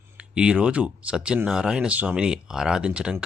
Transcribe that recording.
ఈరోజు సత్యనారాయణ స్వామిని ఆరాధించడం.